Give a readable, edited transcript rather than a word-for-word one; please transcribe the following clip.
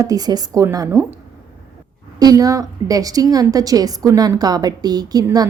తీసేసుకున్నాను. ఇలా డస్టింగ్ అంతా చేసుకున్నాను కాబట్టి కింద.